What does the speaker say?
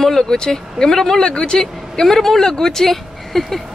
More Gucci. Give me the more Gucci. Give me the more Gucci.